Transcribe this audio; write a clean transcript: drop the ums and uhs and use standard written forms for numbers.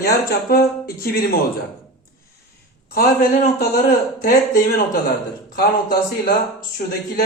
Yarıçapı 2 birim olacak. K ve L noktaları teğet değme noktalardır. K noktasıyla şuradaki L.